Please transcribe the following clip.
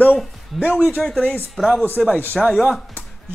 Então, The Witcher 3 pra você baixar e ó,